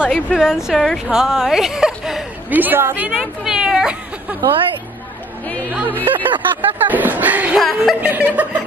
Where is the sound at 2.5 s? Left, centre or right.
Right.